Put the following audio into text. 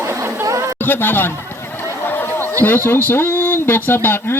ขึ้นมาก่อน ชูสูงสูง โบกสะบัดให